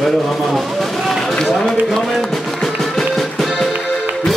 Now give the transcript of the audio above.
Euro haben wir zusammenbekommen.